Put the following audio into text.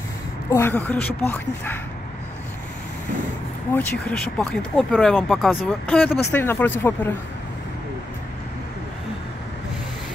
Ой, как хорошо пахнет. Очень хорошо пахнет. Оперу я вам показываю. Это мы стоим напротив оперы.